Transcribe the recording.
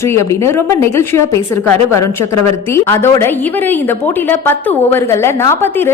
அப்படின்னு ரொம்ப நெகிழ்ச்சியா பேசிருக்காரு வருண் சக்கரவர்த்தி. அதோட இவரு இந்த போட்டியில 10 ஓவர்கள்ல 42